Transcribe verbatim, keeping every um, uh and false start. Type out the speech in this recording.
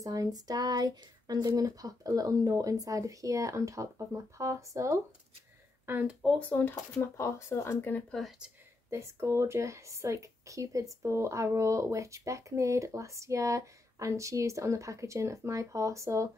Designs die, and I'm going to pop a little note inside of here on top of my parcel. And also on top of my parcel, I'm going to put this gorgeous like Cupid's bow arrow, which Beck made last year and she used it on the packaging of my parcel.